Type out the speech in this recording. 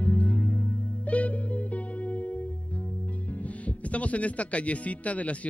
Estamos en esta callecita de la ciudad.